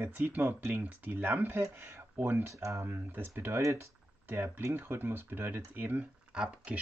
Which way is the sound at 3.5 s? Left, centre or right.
Right.